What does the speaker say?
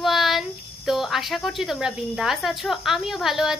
তো আশা করছি তোমরা বিন্দাস আছো, আমিও ভালো আছি।